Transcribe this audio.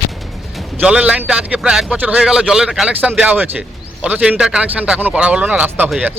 জলের লাইনটা আজকে প্রায় এক বছর হয়ে গেল, জলের কানেকশান দেওয়া হয়েছে, অথচ ইন্টার কানেকশানটা এখনও করা হলো না, রাস্তা হয়ে যাচ্ছে।